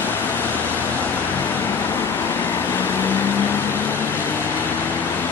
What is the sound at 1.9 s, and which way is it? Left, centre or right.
Vehicle, left.